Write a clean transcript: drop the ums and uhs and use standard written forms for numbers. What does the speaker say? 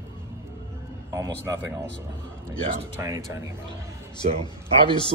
Almost nothing also. I mean, just a tiny, tiny amount. So obviously.